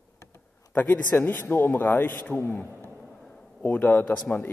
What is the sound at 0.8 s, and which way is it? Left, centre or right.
A man's voice, left.